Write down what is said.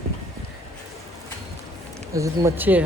याच्यात मच्छी आहे.